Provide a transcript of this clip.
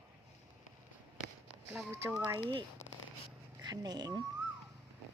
เราจะไว้ แขนง